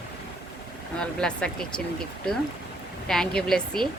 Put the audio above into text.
వాళ్ళ బ్లెస్ అక్క ఇచ్చిన gift. Thank you Blessy.